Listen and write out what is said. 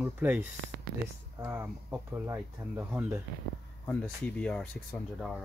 Replace this upper light on the Honda CBR600R.